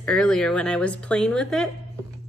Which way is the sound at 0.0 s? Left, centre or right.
Centre.